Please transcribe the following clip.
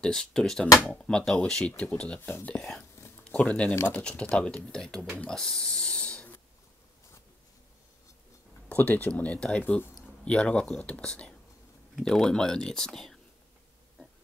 で、しっとりしたのもまた美味しいってことだったんで、これでね、またちょっと食べてみたいと思います。ポテチもね、だいぶ柔らかくなってますね。で、追いマヨネーズね。